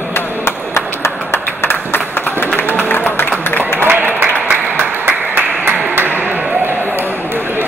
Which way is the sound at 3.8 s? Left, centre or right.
Right.